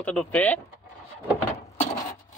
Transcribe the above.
Do pé.